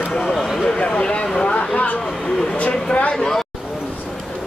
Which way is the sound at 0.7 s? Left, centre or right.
Left.